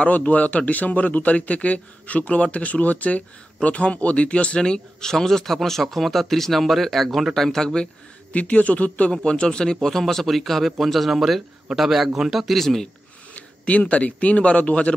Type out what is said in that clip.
12/2 অর্থাৎ ডিসেম্বরের 2 তারিখ থেকে শুক্রবার থেকে শুরু হচ্ছে। প্রথম ও দ্বিতীয় শ্রেণী সংযোগ স্থাপনের সক্ষমতা 30 নম্বরের 1 ঘন্টা টাইম থাকবে। তৃতীয়, চতুর্থ এবং পঞ্চম শ্রেণী প্রথম ভাষা পরীক্ষা হবে 50 নম্বরের, ওটা হবে 1 ঘন্টা 30 মিনিট। 3 তারিখ 3/12/2000।